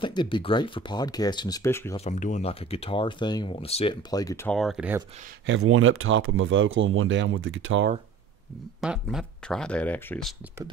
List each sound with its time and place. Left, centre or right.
0.0 s speech: centre
5.5 s speech: right
8.8 s speech: centre